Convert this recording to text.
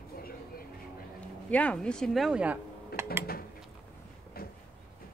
Ja, misschien wel, ja.